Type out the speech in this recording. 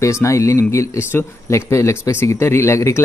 ಸ್ಪೇಸ್ನ ಇಲ್ಲಿ ನಿಮಗೆ ಇಷ್ಟು ಲೆಗ್ ಸ್ಪೇಸ್ ಸಿಗುತ್ತೆ.